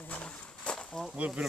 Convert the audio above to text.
A little bit.